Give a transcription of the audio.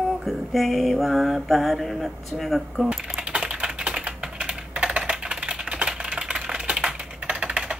그대와 발을 맞추며 걷고.